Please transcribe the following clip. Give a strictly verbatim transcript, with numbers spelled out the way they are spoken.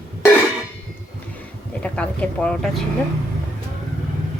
এটা কালকের পরোটা ছিল।